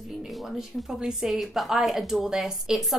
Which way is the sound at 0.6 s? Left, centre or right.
Centre.